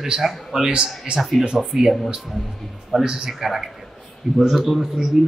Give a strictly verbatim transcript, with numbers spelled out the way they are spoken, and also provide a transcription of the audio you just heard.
Expresar cuál es esa filosofía nuestra de los vinos, cuál es ese carácter. Y por eso todos nuestros vinos.